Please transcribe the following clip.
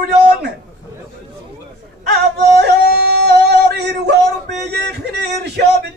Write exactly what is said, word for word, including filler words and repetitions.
الظهارين وربي يخني رشاب.